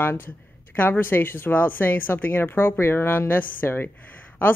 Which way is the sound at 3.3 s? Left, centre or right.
Left.